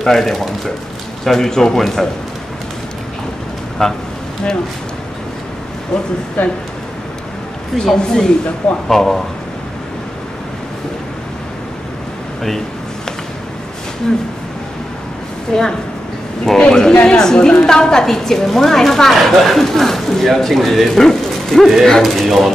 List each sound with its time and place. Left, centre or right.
0.0 s a woman's voice: centre
3.8 s a woman's voice: centre
6.4 s speech: left
7.7 s a woman's voice: centre
15.5 s a woman's voice: centre